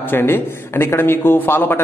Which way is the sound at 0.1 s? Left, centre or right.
Left.